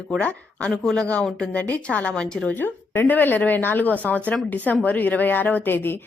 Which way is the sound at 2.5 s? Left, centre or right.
Left.